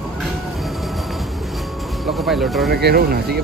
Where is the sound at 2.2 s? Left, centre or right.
Centre.